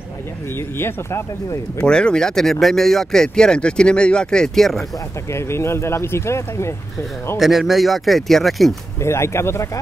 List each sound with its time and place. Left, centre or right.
0.6 s speech: left
1.8 s speech: centre
5.3 s speech: left
7.3 s speech: centre
9.0 s speech: left